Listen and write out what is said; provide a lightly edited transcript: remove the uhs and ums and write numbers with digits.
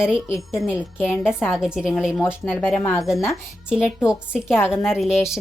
ഇട്ട് നിൽക്കേണ്ട സാഹചര്യങ്ങൾ, ഇമോഷണൽ പരമാകുന്ന ചില ടോക്സിക് ആകുന്ന റിലേഷൻ.